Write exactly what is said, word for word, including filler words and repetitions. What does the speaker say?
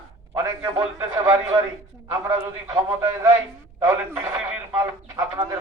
অনেকে বলতেছে বাড়ি বাড়ি, আমরা যদি ক্ষমতায় যাই তাহলে টিসিবির মাল আপনাদের।